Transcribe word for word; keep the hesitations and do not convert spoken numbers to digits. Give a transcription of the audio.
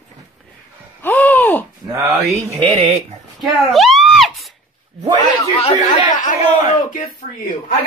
Oh! No, he hit it. Get out of What? What did you do that I, I, I got, I got a little gift for you. I